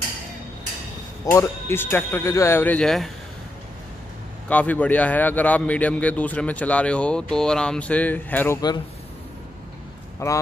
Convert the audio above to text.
और इस ट्रैक्टर के जो एवरेज है काफ़ी बढ़िया है। अगर आप मीडियम के दूसरे में चला रहे हो तो आराम से हैरो पर आराम।